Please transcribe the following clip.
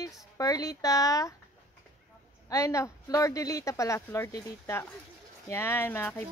Perlita. Ay no, Flor Delita pala, Flor Delita. Yan, mga kaibigan.